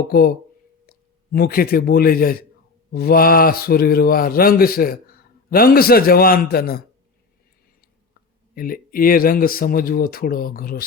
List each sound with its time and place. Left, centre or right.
0.1 s speech: left
8.5 s speech: left